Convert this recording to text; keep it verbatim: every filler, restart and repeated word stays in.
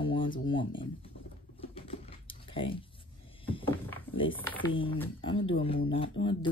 One's woman. Okay. Let's see. I'm gonna do a moon. I'm gonna do.